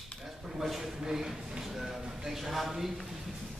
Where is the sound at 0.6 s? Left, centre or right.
Centre.